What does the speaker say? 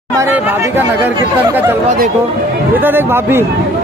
हमारे भाभी का नगर कीर्तन का जलवा देखो, इधर एक भाभी।